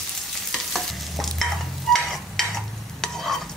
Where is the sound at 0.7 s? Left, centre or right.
Centre.